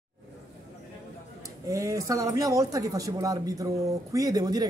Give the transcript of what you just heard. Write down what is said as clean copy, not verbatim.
È stata la prima volta che facevo l'arbitro qui e devo dire